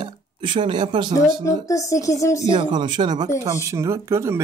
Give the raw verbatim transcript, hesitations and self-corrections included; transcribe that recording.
Şöyle yaparsan aslında. dört nokta sekizimsi. Yok oğlum, şöyle bak, tam şimdi bak, gördün mü?